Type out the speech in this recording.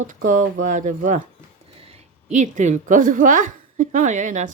Podkowa 2. I tylko dwa. Ojej, na.